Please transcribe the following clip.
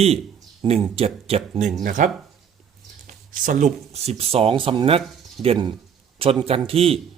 1771 นะครับ สรุป 12 สำนักเด่นชนกันที่